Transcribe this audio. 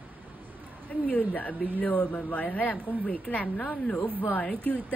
Giống như đợi bị lười mà vậy phải làm công việc, làm nó nửa vời, nó chưa.